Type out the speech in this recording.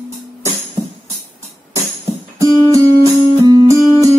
(no speech)